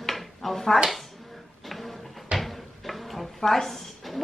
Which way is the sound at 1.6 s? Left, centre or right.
Centre.